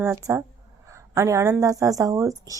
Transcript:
आणि आनंदाचा जावो.